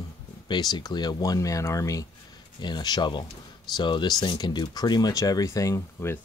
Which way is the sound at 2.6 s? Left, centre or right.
Left.